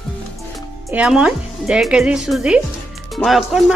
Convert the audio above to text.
এয়া মই 1.5 KG choosy মই অকণমান।